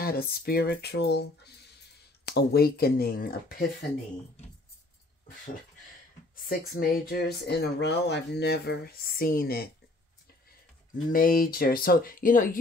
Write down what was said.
Had a spiritual awakening, epiphany. 6 majors in a row. I've never seen it. Major. So, you know,